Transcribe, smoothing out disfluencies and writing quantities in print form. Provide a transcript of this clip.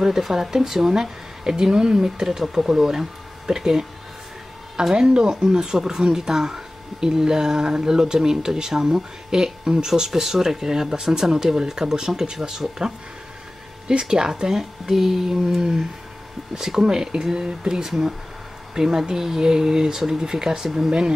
Volete fare attenzione è di non mettere troppo colore, perché avendo una sua profondità l'alloggiamento, diciamo, e un suo spessore che è abbastanza notevole, il cabochon che ci va sopra, rischiate di, siccome il prisma prima di solidificarsi ben bene.